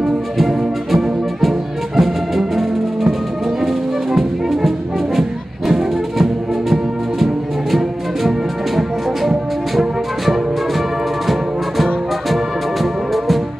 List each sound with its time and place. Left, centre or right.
0.0 s music: centre